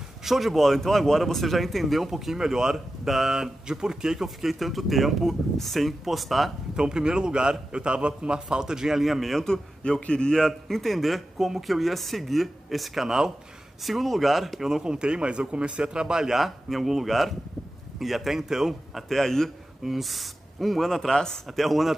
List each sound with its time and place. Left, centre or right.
0.2 s speech: centre
6.8 s a man's voice: centre
9.4 s a man's voice: centre
10.3 s speech: centre
14.8 s a man's voice: right
16.3 s a man's voice: centre
19.0 s a man's voice: centre
19.8 s speech: centre